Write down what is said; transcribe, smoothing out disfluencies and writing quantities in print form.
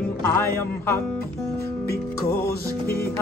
I am happy because he.